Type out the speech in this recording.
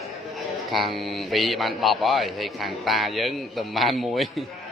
ខាងពីបាន10ហើយ ហើយខាងតាយើងទៅបានមួយ។